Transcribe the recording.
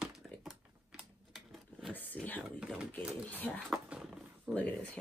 Like, let's see how we gonna get in here. Look at this.